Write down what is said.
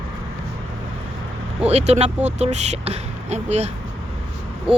O, ito naputol siya. Ay, buya.